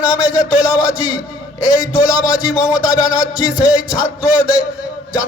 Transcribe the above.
নামে যে তোলাবাজি, এই তোলাবাজি মমতা ব্যানার্জি সেই ছাত্র।